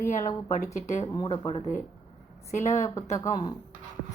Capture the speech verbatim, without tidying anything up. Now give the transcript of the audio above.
அளவு படிச்சுட்டு மூடப்படுது. சில புத்தகம்.